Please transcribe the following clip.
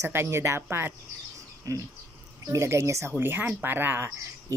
Sa kanya dapat. Nilagay niya sa hulihan para.